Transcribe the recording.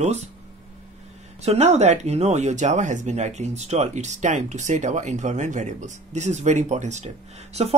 Close. So now that you know your Java has been rightly installed, it's time to set our environment variables. This is very important step. So for